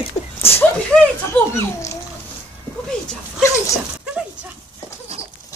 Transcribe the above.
Bubi, heja, Bubi! Bubija, heja, heja.